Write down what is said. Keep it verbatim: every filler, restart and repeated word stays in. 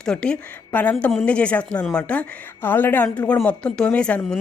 తోటి పనంతా ముందే చేసేస్తున్నాను అనమాట. ఆల్రెడీ అంట్లు కూడా మొత్తం తోమేశాను ముందు.